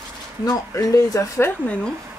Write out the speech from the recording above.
Dans les affaires, mais non.